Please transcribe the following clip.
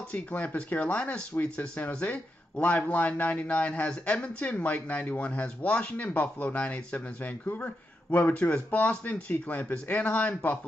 T-Clamp is Carolina, Sweets has San Jose, Live Line 99 has Edmonton, Mike 91 has Washington, Buffalo 987 has Vancouver, Weber 2 has Boston, T-Clamp is Anaheim, Buffalo.